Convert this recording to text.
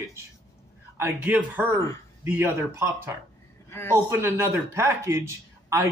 I give her the other Pop-Tart. Open another package. I